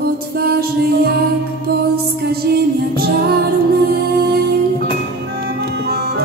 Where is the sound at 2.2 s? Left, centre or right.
Right.